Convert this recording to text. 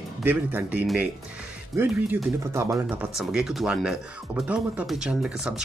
දෙවෙනි තැනට ඉන්නේ. මෙවැනි වීඩියෝ දිනපතා බලන්න අපත් සමග එකතු වන්න. ඔබ තවමත් අපේ channel එක